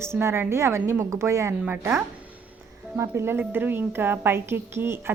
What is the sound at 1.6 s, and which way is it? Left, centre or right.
Speech, right.